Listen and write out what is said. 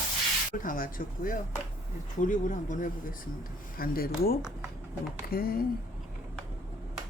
다 맞췄고요. 조립을 한번 해보겠습니다. 반대로 이렇게.